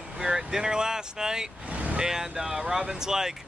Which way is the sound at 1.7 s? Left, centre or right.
Right.